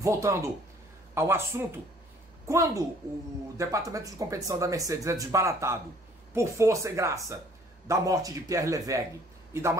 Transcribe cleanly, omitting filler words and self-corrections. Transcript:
Voltando ao assunto, quando o departamento de competição da Mercedes é desbaratado por força e graça da morte de Pierre Levegh e da